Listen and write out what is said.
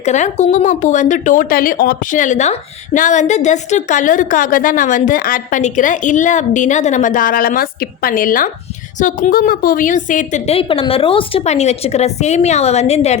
குங்குமப்பூ வந்து totally optional தான். நான் வந்து ஜஸ்ட்டு கலருக்காக தான் நான் வந்து ஆட் பண்ணிக்கிறேன். இல்லை அப்படின்னா அதை நம்ம தாராளமாக ஸ்கிப் பண்ணிடலாம். ஸோ குங்குமப்பூவையும் சேர்த்துட்டு இப்போ நம்ம ரோஸ்ட் பண்ணி வச்சுக்கிற சேமியாவை வந்து இந்த